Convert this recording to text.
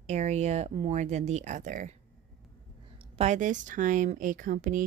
area more than the other. By this time, a company